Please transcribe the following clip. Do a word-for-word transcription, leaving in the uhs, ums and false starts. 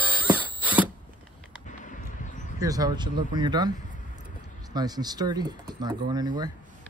Here's how it should look when you're done. It's nice and sturdy. It's not going anywhere.